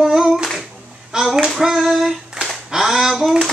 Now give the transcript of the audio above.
I won't cry, I won't.